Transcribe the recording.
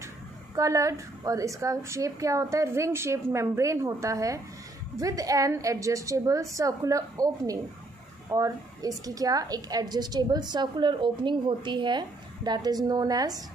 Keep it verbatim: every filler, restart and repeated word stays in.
Coloured, और इसका shape क्या होता है? Ring shape membrane होता है with an adjustable circular opening. और इसकी क्या एक adjustable circular opening होती है, that is known as.